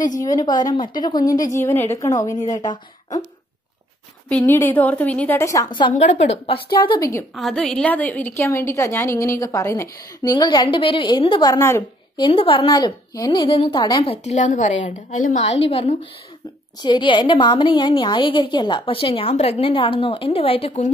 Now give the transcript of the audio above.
ജീവന് പകരം മറ്റൊരു കുഞ്ഞിന്റെ ജീവൻ എടുക്കണോ വിനീതേട്ടാ? പിന്നീട് ഇതോർത്ത് വിനീതേട്ട സങ്കടപ്പെടും, പശ്ചാത്തപിക്കും. അത് ഇല്ലാതെ ഇരിക്കാൻ വേണ്ടിയിട്ടാണ് ഞാൻ ഇങ്ങനെയൊക്കെ പറയുന്നത്. നിങ്ങൾ രണ്ടുപേരും എന്ത് പറഞ്ഞാലും എന്നെ ഇതൊന്നും തടയാൻ പറ്റില്ല എന്ന് പറയാണ്ട്. അതിൽ മാലിനി പറഞ്ഞു, ശരിയാ, എന്റെ മാമനെ ഞാൻ ന്യായീകരിക്കല്ല, പക്ഷെ ഞാൻ പ്രഗ്നന്റ് ആണെന്നോ എന്റെ വയറ്റിൽ കുഞ്ഞ്